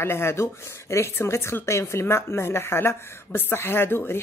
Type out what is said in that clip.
على هادو، ريحتهم غير تخلطيهم في الماء ما هنا حاله، بصح هادو.